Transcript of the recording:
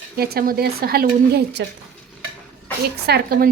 याच्यामध्ये असं हलवून घ्यायच्यात एकसारखं. म्हणजे.